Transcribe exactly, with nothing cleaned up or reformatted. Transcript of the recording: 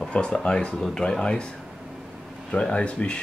Of course, the ice also dry ice. Dry ice which.